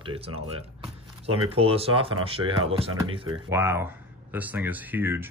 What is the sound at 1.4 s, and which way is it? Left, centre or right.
Speech, centre.